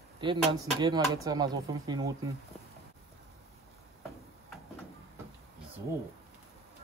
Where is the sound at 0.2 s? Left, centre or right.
Centre.